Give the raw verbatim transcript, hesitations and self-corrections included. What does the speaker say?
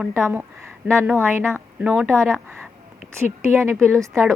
ఉంటాము. నన్ను ఆయన నోటారా చిట్టి అని పిలుస్తాడు.